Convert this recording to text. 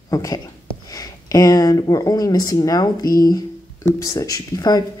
Okay, and we're only missing now the, oops, that should be 5.